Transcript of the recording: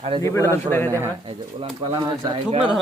আর এই যে উলান পালান, হ্যাঁ, এই যে উলান পালানের জায়গা।